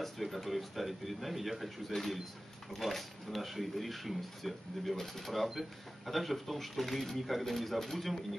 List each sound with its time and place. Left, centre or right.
0.0 s speech: centre